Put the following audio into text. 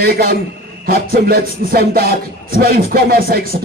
Hat zum letzten Sonntag 12,6.